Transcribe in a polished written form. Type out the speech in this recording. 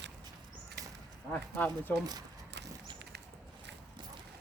ไป พาไปชม